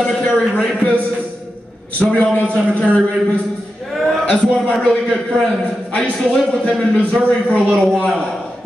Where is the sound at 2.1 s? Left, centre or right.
Left.